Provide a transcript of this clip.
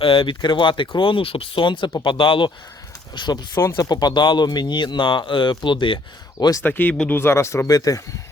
відкривати крону, щоб сонце попадало мені на плоди. Ось такий буду зараз робити.